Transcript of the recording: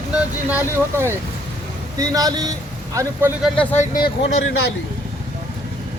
जी नाली होत आहे ती नाली आणि पलीकडल्या साईडने एक होणारी नाली.